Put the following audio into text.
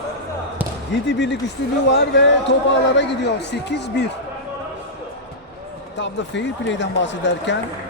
7-1'lik üstünlüğü var ve top ağlara gidiyor. 8-1. Tam da fair play'den bahsederken.